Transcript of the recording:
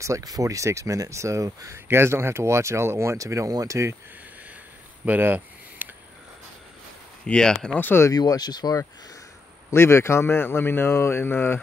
It's like 46 minutes, so you guys don't have to watch it all at once if you don't want to. But yeah, and also if you watched this far, leave a comment, let me know in